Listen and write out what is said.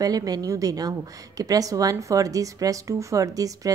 पहले मेन्यू देना हो कि press 1 for this, press 2 for this, press।